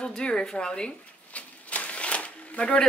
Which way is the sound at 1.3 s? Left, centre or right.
Left.